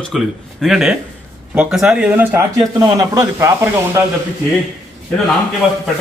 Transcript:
ఎందుకంటే ఒక్కసారి ఏదైనా స్టార్ట్ చేస్తున్నాం అన్నప్పుడు అది ప్రాపర్గా ఉండాలి తప్పించి ఏదో నామకే వాస్తు.